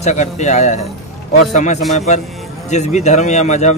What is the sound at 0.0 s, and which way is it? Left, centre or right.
Speech, left.